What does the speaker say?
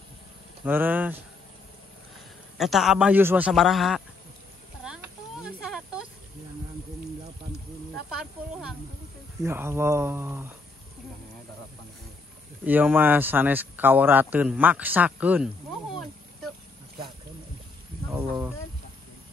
Leres. Eta Abah yuswa sabaraha? Terang tuh 100. Langkung 80. 80 langkung. Ya Allah. Ieu mah sanes kawarateun, maksakeun. Mohon. Tuh. Allah.